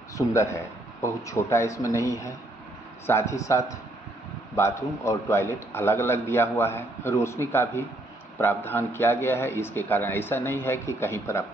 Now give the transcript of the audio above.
सुंदर है, बहुत छोटा इसमें नहीं है। साथ ही साथ बाथरूम और टॉयलेट अलग-अलग दिया हुआ है। रोशनी का भी प्रावधान किया गया है। इसके कारण ऐसा नहीं है कि कहीं पर आप।